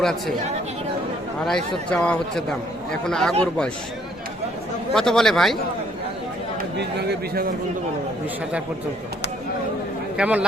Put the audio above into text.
আছে 250 চাওয়া হচ্ছে দাম, এখন আগর বয়স। কত বলে ভাই? 20 ভাঙে 20,000 পর্যন্ত বলো। 20,000 পর্যন্ত। কেমন?